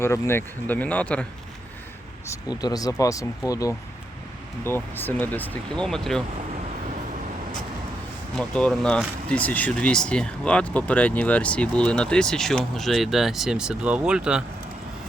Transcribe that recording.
Виробник Домінатор. Скутер з запасом ходу до 70 км. Мотор на 1200 Вт. Попередній версії були на 1000, вже йде 72 вольта.